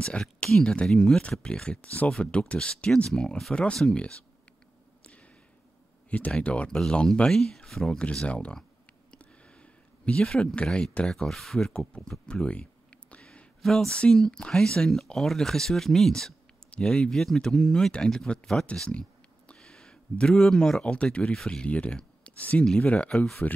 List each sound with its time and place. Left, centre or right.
0.0 s speech: centre
3.1 s speech: centre
3.5 s speech: centre
5.0 s a sound: left
6.0 s speech: left
7.2 s speech: centre
8.0 s speech: centre
9.2 s a sound: centre
10.3 s speech: centre
12.4 s a sound: centre
13.6 s speech: centre; by 23.6 s left